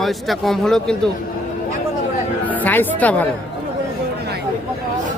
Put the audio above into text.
বয়সটা কম হলেও কিন্তু সাইজটা ভালো।